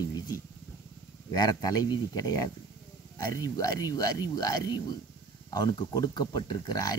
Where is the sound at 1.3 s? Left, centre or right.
Left.